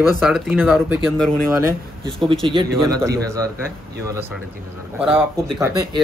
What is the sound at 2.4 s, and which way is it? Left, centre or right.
Speech, centre.